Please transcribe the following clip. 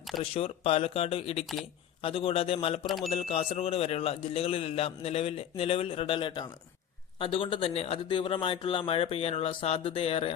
തൃശൂർ, പാലക്കാട്, ഇടുക്കി, അതുകൂടാതെ മലപ്പുറം മുതൽ കാസർഗോഡ് വരെയുള്ള ജില്ലകളിലെല്ലാം നിലവിൽ റെഡ് അലേർട്ടാണ്. അതുകൊണ്ട് തന്നെ അതിതീവ്രമായിട്ടുള്ള മഴ പെയ്യാനുള്ള സാധ്യതയേറെയാണ്.